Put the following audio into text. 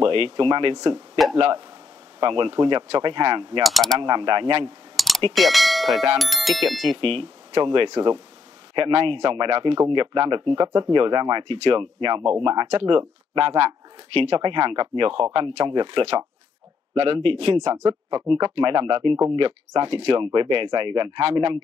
Bởi chúng mang đến sự tiện lợi và nguồn thu nhập cho khách hàng nhờ khả năng làm đá nhanh, tiết kiệm thời gian, tiết kiệm chi phí cho người sử dụng. Hiện nay, dòng máy đá viên công nghiệp đang được cung cấp rất nhiều ra ngoài thị trường nhờ mẫu mã chất lượng, đa dạng, khiến cho khách hàng gặp nhiều khó khăn trong việc lựa chọn. Là đơn vị chuyên sản xuất và cung cấp máy làm đá viên công nghiệp ra thị trường với bề dày gần 20 năm.